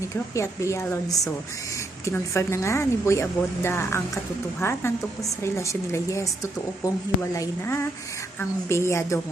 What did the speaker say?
Roque at Bea Alonzo. Kinonfirm na nga ni Boy Abunda ang katotohanan tungkol sa relasyon nila. Yes, totoo pong hiwalay na ang Bea.